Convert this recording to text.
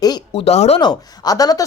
এই উদাহরণও আদালতের।